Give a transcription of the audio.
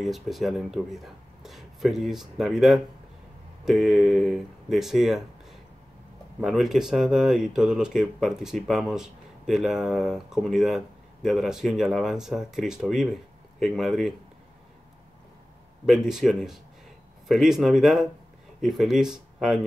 Especial en tu vida. Feliz Navidad te desea Manuel Quesada y todos los que participamos de la comunidad de adoración y alabanza Cristo Vive en Madrid. Bendiciones. Feliz Navidad y feliz año.